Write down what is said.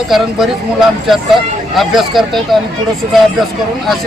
कारण बरीच मुलं आमच्या आता अभ्यास करतायत आणि पुढे सुद्धा अभ्यास करून असे.